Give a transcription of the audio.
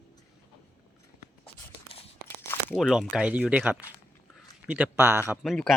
โอ้ ล้อมไกลอยู่เด้ครับ มีแต่ป่าครับ มันอยู่กลาง